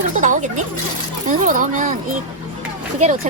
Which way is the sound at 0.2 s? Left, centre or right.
Right.